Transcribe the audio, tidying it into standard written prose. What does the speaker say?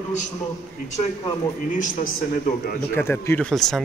Smo I čekamo I ništa se ne događa. Look at that beautiful sun.